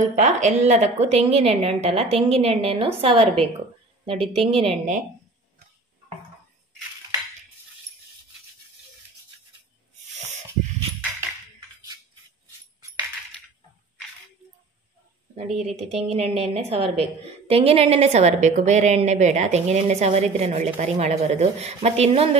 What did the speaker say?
ಸ್ವಲ್ಪ ಎಲ್ಲದಕ್ಕೂ ತೆಂಗಿನೆಣ್ಣೆ ಉಂಟಲ್ಲ, ತೆಂಗಿನೆಣ್ಣೆಯನ್ನು ಸವರಬೇಕು. ನೋಡಿ ತೆಂಗಿನೆಣ್ಣೆ. ನೋಡಿ ಈ ರೀತಿ ತೆಂಗಿನೆಣ್ಣೆಯನ್ನೇ ಸವರಬೇಕು, ತೆಂಗಿನೆಣ್ಣೆನೇ ಸವರಬೇಕು, ಬೇರೆ ಎಣ್ಣೆ ಬೇಡ. ತೆಂಗಿನೆಣ್ಣೆ ಸವರಿದ್ರೆ ಒಳ್ಳೆ ಪರಿಮಳ ಬರೋದು. ಮತ್ತು ಇನ್ನೊಂದು.